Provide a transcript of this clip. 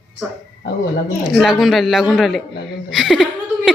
अहो, लागून राहिले. लागून राहिले, लागून राहिले. लागून राहिले.